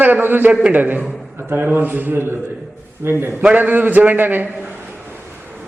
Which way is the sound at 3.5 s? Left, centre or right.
Right.